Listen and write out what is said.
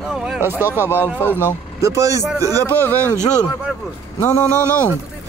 Vai assustar o cavalo, não faz não. Depois eu venho, juro. Não, não, não, não.